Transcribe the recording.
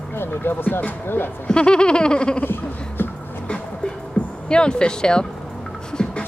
I didn't know double stats could go that fast. You don't fishtail.